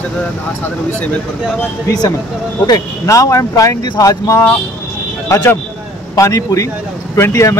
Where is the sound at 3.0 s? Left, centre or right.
Left.